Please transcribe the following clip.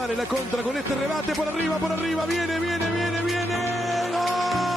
La contra con este rebate por arriba, viene, viene, viene, viene. ¡Gol!